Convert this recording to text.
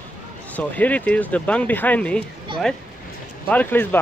So here it is, the bank behind me, right? Barclays Bank.